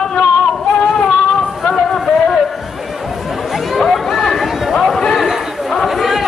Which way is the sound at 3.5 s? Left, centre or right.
Centre.